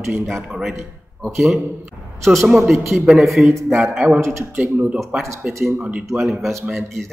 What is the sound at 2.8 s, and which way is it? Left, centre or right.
Speech, centre.